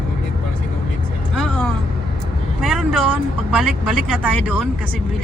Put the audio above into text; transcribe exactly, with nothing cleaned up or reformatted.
Sinulid, para sinulid sa Oo. Meron doon. Pagbalik, balik na tayo doon kasi.